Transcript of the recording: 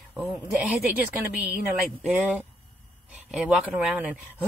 Oh, they just going to be, you know, like, and walking around and,